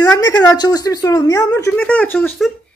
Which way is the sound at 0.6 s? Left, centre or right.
Left.